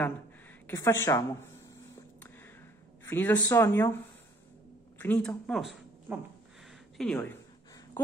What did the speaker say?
Che facciamo? Finito il sogno? Finito? Non lo so. Vabbè. Signori.